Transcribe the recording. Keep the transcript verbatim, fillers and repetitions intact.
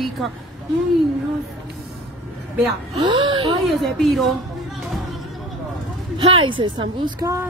Ay, no. Vea. Ay, ese piro. Ay, se están buscando.